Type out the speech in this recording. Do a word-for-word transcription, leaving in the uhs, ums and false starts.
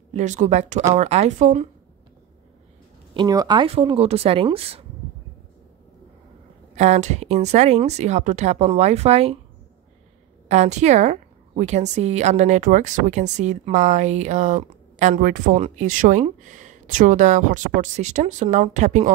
Let's go back to our iPhone. In your iPhone, go to settings, and in settings you have to tap on Wi-Fi, and here we can see under networks, we can see my uh, Android phone is showing through the hotspot system. So now tapping on